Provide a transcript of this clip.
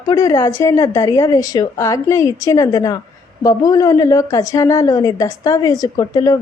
అప్పుడు రాజైన దర్యావేషు ఆజ్ఞ ఇచ్చినందున బబులోనులో ఖజానాలోని దస్తావేజు కొట్టులో